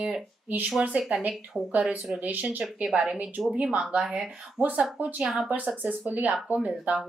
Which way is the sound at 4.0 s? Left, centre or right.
Centre.